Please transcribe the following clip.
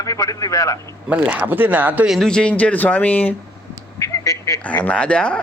పడింది వేళ. మరి లేకపోతే నాతో ఎందుకు చేయించాడు స్వామి? నాదా?